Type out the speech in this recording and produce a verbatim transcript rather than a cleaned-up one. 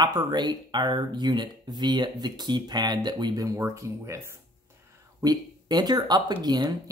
Operate our unit via the keypad that we've been working with. We enter up again.